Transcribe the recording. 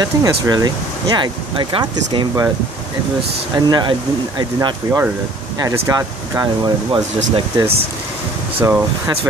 The thing is, really, yeah, I got this game, but it was I did not pre-order it. Yeah, I just got it what it was, just like this. So that's